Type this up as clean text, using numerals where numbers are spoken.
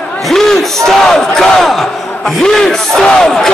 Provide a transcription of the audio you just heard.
Відставка! Відставка!